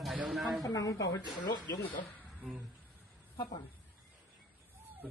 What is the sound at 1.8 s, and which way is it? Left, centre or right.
Speech, left.